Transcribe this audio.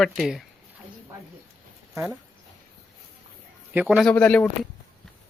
वाटते है ना? हे कोणासोबत आले मोठी?